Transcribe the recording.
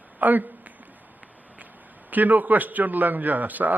Ang kino-question lang niya sa